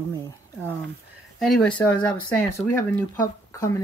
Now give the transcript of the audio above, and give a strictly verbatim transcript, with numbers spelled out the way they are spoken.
Me. Um, anyway, so as I was saying, so we have a new pup coming.